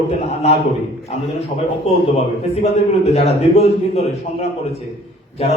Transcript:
না করি, আমরা যেন সবাই ঐক্যবদ্ধভাবে ফ্যাসিবাদের বিরুদ্ধে যারা দীর্ঘদিন ধরে সংগ্রাম করেছে, যারা।